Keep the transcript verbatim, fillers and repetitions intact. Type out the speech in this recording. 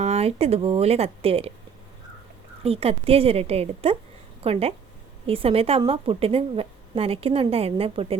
ഇതുപോലെ കത്തി വരും. ഈ കത്തിയ ചിരട്ട എടുത്ത് കൊണ്ട് ഈ സമയത്ത് അമ്മ പുട്ടിന് നനയ്ക്കുന്നുണ്ടായിരുന്നു. പുട്ടിന്.